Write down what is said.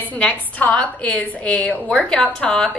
This next top is a workout top.